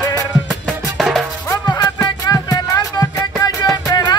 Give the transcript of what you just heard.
Vamos a secar el alto que cayó en verano.